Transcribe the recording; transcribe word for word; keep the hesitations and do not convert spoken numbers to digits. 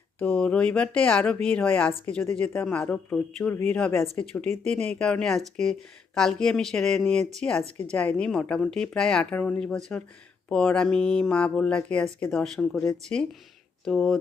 তো রবিবারটাই আরও ভিড় হয়, আজকে যদি যেতাম আরও প্রচুর ভিড় হবে। আজকে ছুটির দিন, এই কারণে আজকে কালকে আমি সেরে নিয়েছি, আজকে যাইনি। মোটামুটি প্রায় আঠারো উনিশ বছর পর আমি মা বল্লাকে আজকে দর্শন করেছি। তো।